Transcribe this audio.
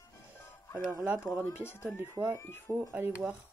Alors là, pour avoir des pièces étoiles, des fois, il faut aller voir.